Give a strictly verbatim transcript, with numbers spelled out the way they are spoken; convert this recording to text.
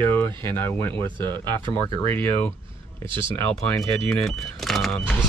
And I went with the aftermarket radio. It's just an Alpine head unit. Um, this